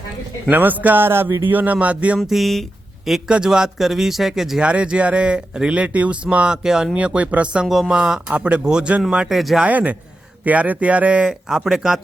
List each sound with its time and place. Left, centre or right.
0.5 s speech: right
1.0 s a sound: right
1.5 s speech: right
2.1 s speech: centre
3.2 s speech: centre
4.6 s speech: right
6.6 s speech: centre
6.9 s speech: right
7.7 s speech: centre
9.3 s speech: centre
9.6 s speech: right
11.2 s speech: centre